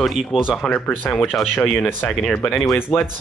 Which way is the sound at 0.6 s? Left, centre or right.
Left.